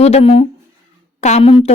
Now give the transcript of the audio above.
జూదము, కామంతో.